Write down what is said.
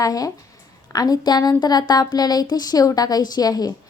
आहे. आणि त्यानंतर आता आपल्याला इथे शेव टाकायची आहे.